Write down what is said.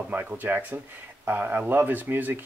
Michael Jackson. I love his music.